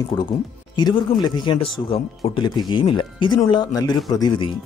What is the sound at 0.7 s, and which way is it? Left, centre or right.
Speech, centre.